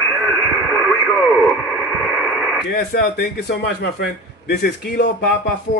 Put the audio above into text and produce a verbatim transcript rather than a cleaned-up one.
Puerto Rico. K S L, thank you so much, my friend. This is Kilo Papa four.